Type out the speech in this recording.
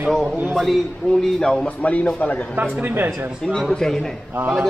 So kung linaw, mas malinaw talaga siya. Touchscreen ba yan, sir? Hindi po, sir. Na eh. Talaga.